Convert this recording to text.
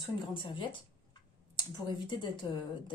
Soit une grande serviette, pour éviter d'être